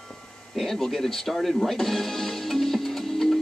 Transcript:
And we'll get it started right now.